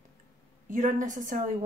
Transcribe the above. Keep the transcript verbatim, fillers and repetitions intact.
You don't necessarily